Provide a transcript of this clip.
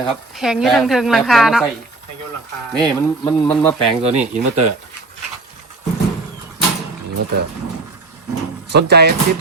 นะครับ แผงอยู่เทิงๆหลังคาเนาะ แผงอยู่หลังคา นี่มันมาแปลงตัวนี้อินเวอร์เตอร์ อินเวอร์เตอร์ สนใจติด